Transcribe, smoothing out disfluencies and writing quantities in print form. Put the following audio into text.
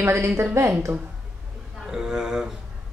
Prima dell'intervento? Eh,